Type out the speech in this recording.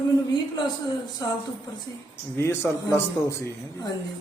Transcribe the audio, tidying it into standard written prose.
مینوں 20 پلس سال توں اپر سی۔ 20 سال پلس توں سی، ہیں جی؟ ہاں جی۔